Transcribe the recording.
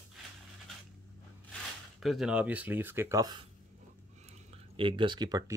फिर जनाब ये स्लीव्स के कफ, एक गज़ की पट्टी।